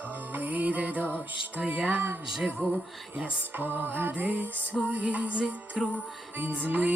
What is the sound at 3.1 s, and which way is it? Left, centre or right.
Music, right.